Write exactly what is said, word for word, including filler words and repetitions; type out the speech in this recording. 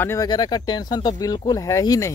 पानी वगैरह का टेंशन तो बिल्कुल है ही नहीं।